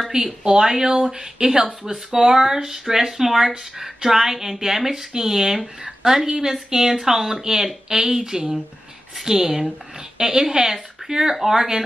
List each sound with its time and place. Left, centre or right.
0.4 s speech: right